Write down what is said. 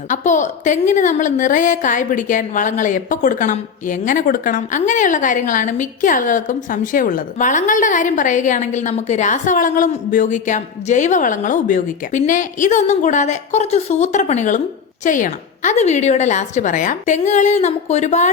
അപ്പോ തെങ്ങിന് നമ്മൾ നിറയെ കായ് പിടിക്കാൻ വളങ്ങൾ എപ്പോ കൊടുക്കണം, എങ്ങനെ കൊടുക്കണം, അങ്ങനെയുള്ള കാര്യങ്ങളാണ് മിക്ക ആളുകൾക്കും സംശയമുള്ളത്. വളങ്ങളുടെ കാര്യം പറയുകയാണെങ്കിൽ നമുക്ക് രാസവളങ്ങളും ഉപയോഗിക്കാം, ജൈവവളങ്ങളും ഉപയോഗിക്കാം. പിന്നെ ഇതൊന്നും കൂടാതെ കുറച്ച് സൂത്രപ്പണികളും ചെയ്യണം. അത് വീഡിയോയുടെ ലാസ്റ്റ് പറയാം. തെങ്ങുകളിൽ നമുക്ക് ഒരുപാട്